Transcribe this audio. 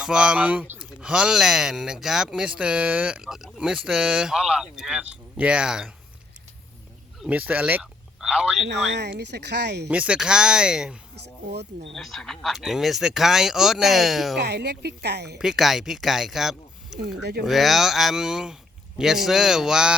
From Holland นะครับ Mr. Holland, yes. Yeah, Mr. Alex. How are you doing? นายมิสไข่ Mr. Kai. มิสโอ๊ตนะ Mr. Kai Odner. พี่ไก่เรียกพี่ไก่ พี่ไก่ พี่ไก่ครับ อืมเดี๋ยวจะ Well, yes sir. Wow.